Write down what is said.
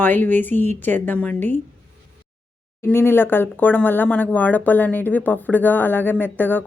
Oil వేసి heat చేద్దామండి. పిండిని ఇలా కలుపుకోవడం వల్ల మనకు వాడప్పలు అనేటివి పఫ్డ్గా అలాగే మెత్తగా.